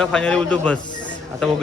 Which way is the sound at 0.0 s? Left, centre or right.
Centre.